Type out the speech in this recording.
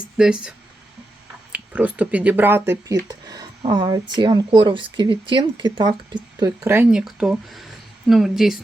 Десь просто підібрати під ці анкоровські відтінки, так, під той кренік, то, ну, дійсно.